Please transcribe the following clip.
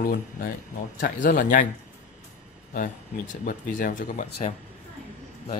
Luôn. Đấy, nó chạy rất là nhanh. Đây, mình sẽ bật video cho các bạn xem. Đấy.